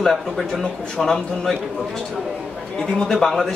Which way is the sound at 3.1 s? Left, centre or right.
Centre.